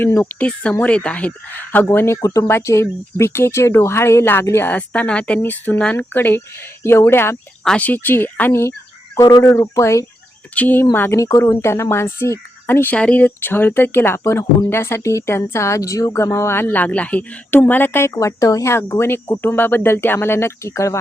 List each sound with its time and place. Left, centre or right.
0.0 s speech: left
0.3 s speech: centre
2.2 s speech: left
2.5 s speech: left
4.7 s a woman's voice: centre
9.7 s speech: left
10.5 s speech: left
11.2 s speech: left